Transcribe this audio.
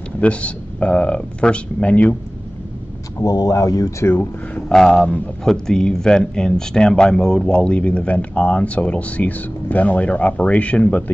This first menu will allow you to put the vent in standby mode while leaving the vent on, so it'll cease ventilator operation, but the